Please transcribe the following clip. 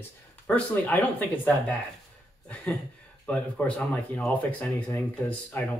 Personally, I don't think it's that bad. But of course, I'm like, you know, I'll fix anything because I don't